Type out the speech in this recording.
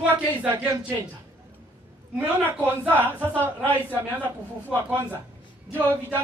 Kwake is a game changer. Mmeona Konza, sasa rais ameanza kufufua Konza, ndio vijana.